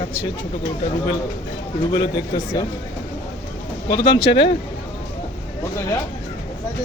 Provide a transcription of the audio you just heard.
ছোট গরুটা রুবেলও দেখতেছে। কত দাম ছেড়ে?